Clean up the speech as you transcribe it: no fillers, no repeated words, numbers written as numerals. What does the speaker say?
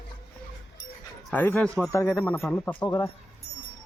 అది ఫ్రెండ్స్, మొత్తానికి అయితే మన పనులు తప్పవు కదా.